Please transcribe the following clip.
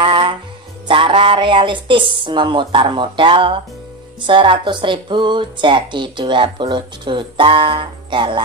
Cara realistis memutar modal 100.000 jadi 20 juta dalam.